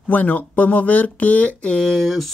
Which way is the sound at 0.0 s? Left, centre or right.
Left.